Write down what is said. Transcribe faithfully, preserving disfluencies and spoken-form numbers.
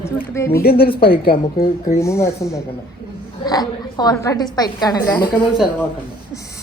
മുടി എന്തായാലും സ്പൈക്കാ. നമുക്ക് ക്രീമും വാക്സും ഉണ്ടാക്കണ്ട. ഓൾറെഡി സ്പൈക്ക് ആണല്ലേ? നമുക്ക് നമ്മൾ ചെലവാക്കണ്ട.